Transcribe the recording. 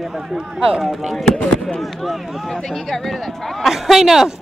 Oh, thank you. Good thing you got rid of that tripod. I know.